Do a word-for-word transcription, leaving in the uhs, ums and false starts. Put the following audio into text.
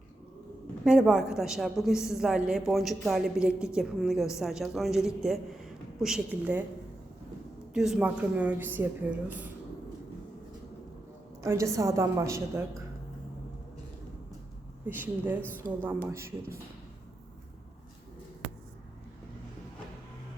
Merhaba arkadaşlar, bugün sizlerle boncuklarla bileklik yapımını göstereceğiz. Öncelikle bu şekilde düz makrome örgüsü yapıyoruz. Önce sağdan başladık ve şimdi soldan başlıyoruz.